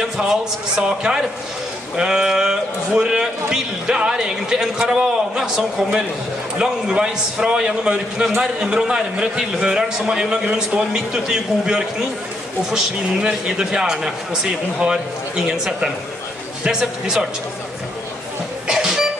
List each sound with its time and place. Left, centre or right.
0.0 s a man's voice: centre
9.4 s a man's voice: centre
13.3 s a man's voice: centre
18.7 s a sound: centre